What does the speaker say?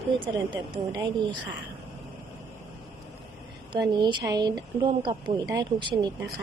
พืชเจริญเติบโตได้ดีค่ะ ตัวนี้ใช้ร่วมกับปุ๋ยได้ทุกชนิดนะคะ